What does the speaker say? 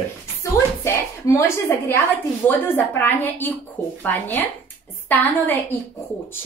Sunce može zagrijavati vodu za pranje i kupanje, stanove i kuće.